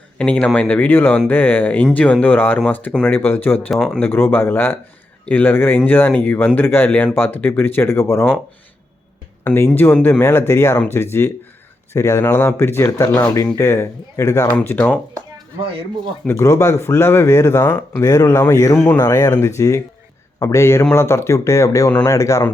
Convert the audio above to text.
இன்றைக்கி நம்ம இந்த வீடியோவில் வந்து இஞ்சி வந்து ஒரு 6 மாதத்துக்கு முன்னாடி புதைச்சி வச்சோம் இந்த க்ரோ பேக்கில். இதில் இருக்கிற இஞ்சி தான் இன்றைக்கி வந்திருக்கா இல்லையான்னு பார்த்துட்டு பிரித்து எடுக்க போகிறோம். அந்த இஞ்சி வந்து மேலே தெரிய ஆரம்பிச்சிருச்சு. சரி, அதனால தான் பிரித்து எடுத்துடலாம் அப்படின்ட்டு எடுக்க ஆரம்பிச்சிட்டோம். இந்த க்ரோ பேக் ஃபுல்லாகவே வேறு தான், வேரும் இல்லாமல் எறும்பும் நிறையா இருந்துச்சு. அப்படியே எறும்பெல்லாம் துரத்தி விட்டு அப்படியே ஒன்று ஒன்றா எடுக்க ஆரம்பிச்சோம்.